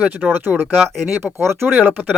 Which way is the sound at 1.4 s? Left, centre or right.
Right.